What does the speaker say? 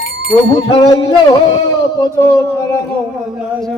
প্রভু ছাড়াইল পদ ছাড়ানো।